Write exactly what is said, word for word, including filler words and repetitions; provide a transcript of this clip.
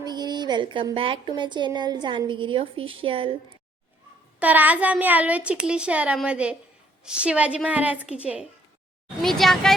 Giri, welcome back to my channel Janvi Giri Official. तर आज आम्ही आलो आहे चिखली शहरामध्ये. शिवाजी महाराज की जय. मी ज्या काही.